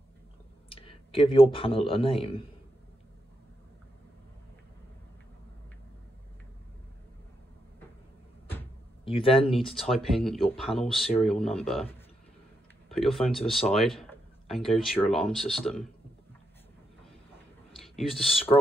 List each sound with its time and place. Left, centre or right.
0.7 s speech: centre
9.0 s speech: centre
9.5 s speech: centre
12.9 s speech: centre
17.7 s speech: centre